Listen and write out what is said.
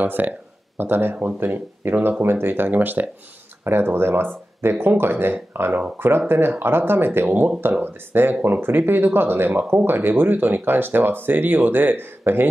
ません。またね、本当にいろんなコメントいただきまして、ありがとうございます。で、今回ね、食らってね、改めて思ったのはですね、このプリペイドカードね、今回レボリュートに関しては不正利用で返